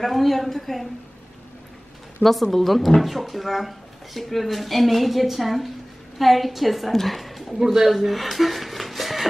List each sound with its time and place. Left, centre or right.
0.0 s speech: centre
2.2 s speech: right
2.5 s a woman's voice: centre
7.5 s speech: centre
7.9 s a sound: centre